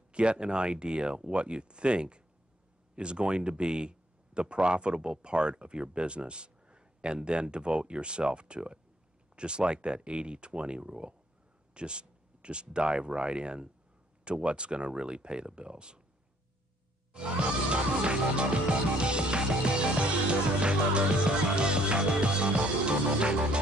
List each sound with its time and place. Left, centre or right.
0.1 s speech: right
17.1 s speech: right
21.5 s music: right